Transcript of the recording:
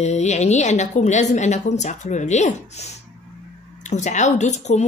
يعني انكم لازم انكم تعقلوا عليه وتعاودوا تقوموا.